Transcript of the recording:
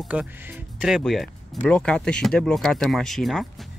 Că trebuie blocată și deblocată mașina.